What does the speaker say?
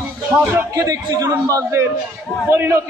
স্বচক্ষে দেখছি জুলুমবাজদের পরিণতি।